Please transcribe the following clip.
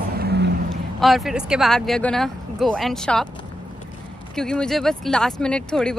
और फिर उसके बाद we are gonna go and shop, क्योंकि मुझे बस लास्ट मिनट थोड़ी।